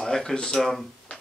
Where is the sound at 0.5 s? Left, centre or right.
Centre.